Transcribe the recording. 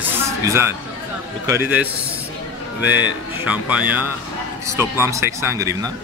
Güzel. Bu karides ve şampanya ikisi toplam 80 grivna.